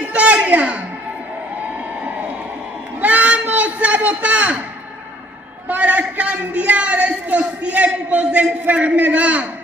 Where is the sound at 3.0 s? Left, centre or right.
Right.